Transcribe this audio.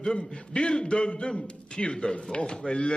Bir dövdüm, pir dövdüm. Oh.